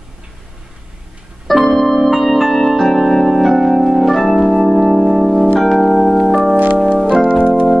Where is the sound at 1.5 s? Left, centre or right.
Centre.